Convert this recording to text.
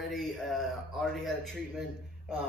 Already had a treatment.